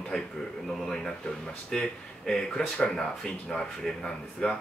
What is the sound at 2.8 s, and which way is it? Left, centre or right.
Speech, centre.